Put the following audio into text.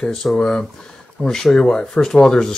Okay, so I want to show you why. First of all, there's a